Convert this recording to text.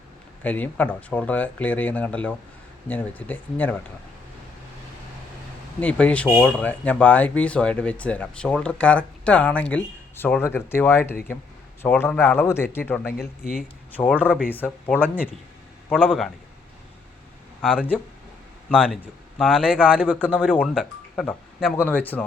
കഴിയും. കണ്ടോ, shoulder clear ചെയ്യുന്ന കണ്ടല്ലോ. ഇങ്ങനെ വെച്ചിട്ട് ഇങ്ങനെ വെട്ടണം. ഇനിയിപ്പോൾ ഈ ഷോൾഡർ ഞാൻ ബാക്ക് പീസുമായിട്ട് വെച്ച് തരാം. Shoulder കറക്റ്റാണെങ്കിൽ shoulder കൃത്യമായിട്ടിരിക്കും. ഷോൾഡറിന്റെ അളവ് തെറ്റിയിട്ടുണ്ടെങ്കിൽ ഈ ഷോൾഡർ പീസ് പൊളഞ്ഞിരിക്കും, പൊളവ് കാണിക്കും. 6 ഇഞ്ചും 4 ഇഞ്ചും 4.25 വെക്കുന്നവരും ഉണ്ട് കേട്ടോ. ഇനി നമുക്കൊന്ന് വെച്ച് നോക്കാം.